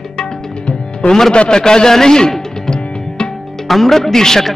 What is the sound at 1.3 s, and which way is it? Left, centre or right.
Speech, left.